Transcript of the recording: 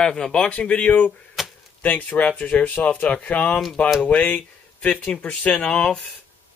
I have an unboxing video. Thanks to raptorsairsoft.com. By the way, 15% off.